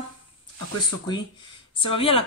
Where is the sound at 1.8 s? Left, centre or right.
Centre.